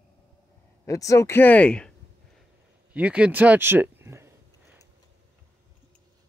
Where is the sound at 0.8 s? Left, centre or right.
Centre.